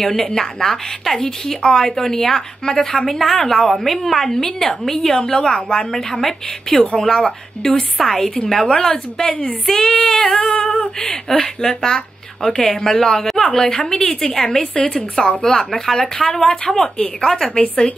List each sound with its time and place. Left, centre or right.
0.0 s a woman's voice: centre
8.0 s a woman's voice: centre
9.3 s speech: left
9.7 s a woman's voice: centre
10.5 s female singing: centre
11.2 s a woman's voice: centre